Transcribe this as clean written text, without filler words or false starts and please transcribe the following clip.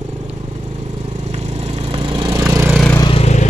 (no speech)